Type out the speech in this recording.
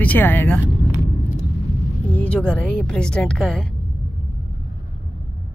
पीछे आएगा। ये जो घर है ये प्रेसिडेंट का है।